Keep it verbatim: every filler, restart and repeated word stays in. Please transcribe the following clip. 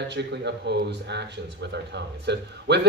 Diametrically opposed actions with our tongue. It says, with